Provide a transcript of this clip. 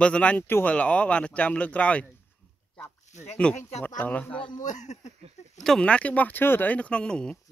បើសំណាញ់ជួសឲ្យល្អបានចាំលើកក្រោយនោះមាត់ដល់ចុះណាគេបោះឈើទៅអីនៅក្នុងនោះ។